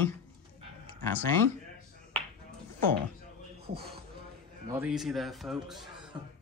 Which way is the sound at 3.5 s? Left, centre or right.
Right.